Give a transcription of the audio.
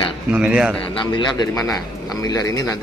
6 miliar. Nah, 6 miliar dari mana? 6 miliar ini nanti.